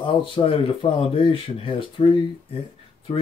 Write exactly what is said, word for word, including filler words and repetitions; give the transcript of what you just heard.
Outside of the foundation has three, three.